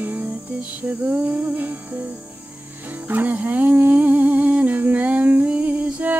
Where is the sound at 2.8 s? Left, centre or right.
Right.